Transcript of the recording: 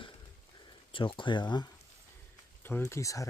좋고요. 돌기사라.